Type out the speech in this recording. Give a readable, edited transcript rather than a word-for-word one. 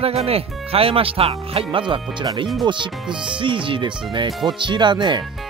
らがね、買えました。はい、まずはこちら、レインボーシックスシージですね。こちらね、